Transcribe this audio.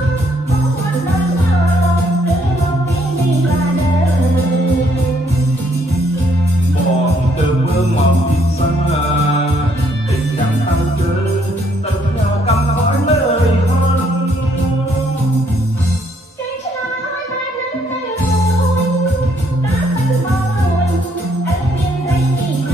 បងទៅមើលមកពិសា ទិញចាំទៅជើទៅផ្ញើកម្មឲ្យលើយហន គេឆ្លើយបែបហ្នឹងទៅរួច តាទៅបងរួចឪមានត្រី។